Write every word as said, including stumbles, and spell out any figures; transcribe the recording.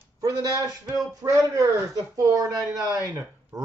For the Nashville Predators, the four ninety-nine.